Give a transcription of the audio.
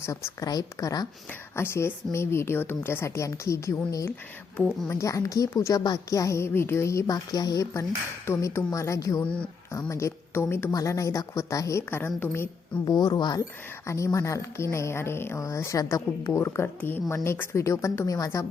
Subscribe करा. असेच मी video तुमच्यासाठी आणखी घेऊन येईल. म्हणजे आणखी पूजा बाकी आहे, व्हिडिओही बाकी आहे, पण तो मी तुम्हाला घेऊन म्हणजे तो मी तुम्हाला नाही दाखवत आहे, कारण तुम्ही बोर व्हाल आणि म्हणाल की नाही अरे, श्रद्धा खूप बोर करते. मग नेक्स्ट व्हिडिओ पण तुम्ही माझा.